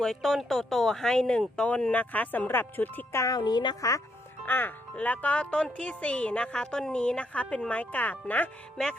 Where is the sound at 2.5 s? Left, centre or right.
Left.